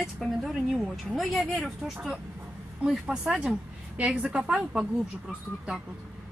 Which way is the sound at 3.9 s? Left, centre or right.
Right.